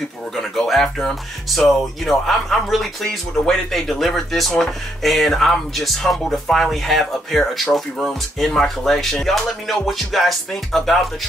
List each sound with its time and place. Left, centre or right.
0.4 s speech: centre